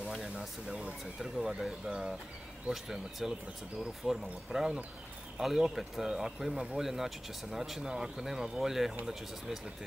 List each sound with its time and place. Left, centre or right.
0.2 s speech: centre
6.5 s speech: centre
6.8 s speech: centre